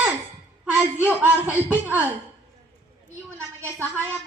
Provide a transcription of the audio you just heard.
As you are helping us. ನೀವು ನಮಗೆ ಸಹಾಯ.